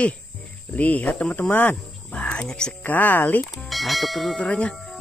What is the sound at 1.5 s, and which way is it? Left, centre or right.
Wild animals, left.